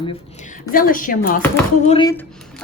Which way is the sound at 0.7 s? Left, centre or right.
Left.